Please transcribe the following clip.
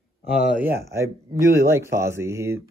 Yeah, I really like Fozzie. He